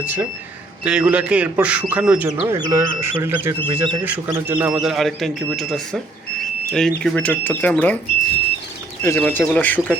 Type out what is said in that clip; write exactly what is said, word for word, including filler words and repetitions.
তো এগুলাকে এরপর শুকানোর জন্য, এগুলোর শরীরটা যেহেতু ভেজা থাকে, শুকানোর জন্য আমাদের আরেকটা ইনকিউবেটর আছে। এই ইনকিউবেটরটাতে আমরা এই যে বাচ্চাগুলো শুকা।